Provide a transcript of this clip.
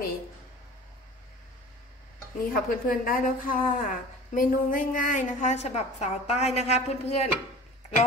นี่ค่ะเพื่อนๆได้แล้วค่ะ เมนูง่ายๆนะคะ ฉบับสาวใต้นะคะเพื่อนๆ